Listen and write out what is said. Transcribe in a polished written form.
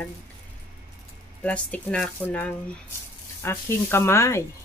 Plastic na ako ng aking kamay.